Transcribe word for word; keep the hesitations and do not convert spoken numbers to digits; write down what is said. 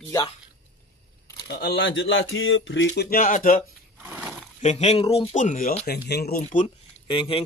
Lanjut lagi, berikutnya ada hengheng rumpun ya, hengheng rumpun, hengheng.